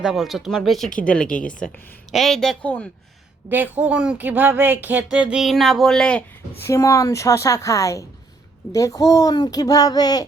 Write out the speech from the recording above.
বলছো, তোমার বেশি খিদে লেগে গেছে। এই দেখুন দেখুন কিভাবে খেতে দিই না বলে সিমন শশা খায়। দেখুন কিভাবে।